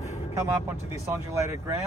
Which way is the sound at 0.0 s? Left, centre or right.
Left.